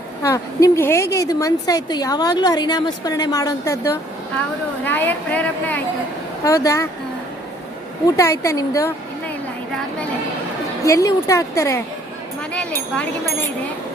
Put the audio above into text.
ನಿಮ್ಗೆ ಹೇಗೆ ಇದು ಮನ್ಸಾಯ್ತು ಯಾವಾಗಲೂ ಹರಿನಾಮ ಸ್ಮರಣೆ ಮಾಡುವಂಥದ್ದು? ಅವರು ರಾಯರ್ ಪ್ರೇರೇಪಣೆ ಆಯ್ತು. ಹೌದಾ? ಊಟ ಆಯ್ತಾ ನಿಮ್ದು? ಇಲ್ಲ ಇಲ್ಲ, ಇದಾದ್ಮೇಲೆ. ಎಲ್ಲಿ ಊಟ ಹಾಕ್ತಾರೆ? ಮನೆಯಲ್ಲಿ, ಬಾಡಿಗೆ ಮನೆ ಇದೆ.